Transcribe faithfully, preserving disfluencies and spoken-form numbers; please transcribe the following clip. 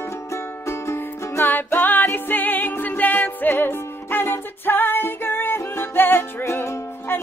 My body sings and dances, and it's a tiger in the bedroom. And